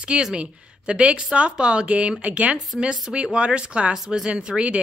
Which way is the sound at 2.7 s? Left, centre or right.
Centre.